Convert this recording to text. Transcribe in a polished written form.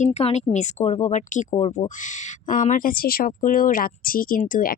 দিনকে অনেক মিস করব, বাট কী করব, আমার কাছে সবগুলো রাখছি, কিন্তু।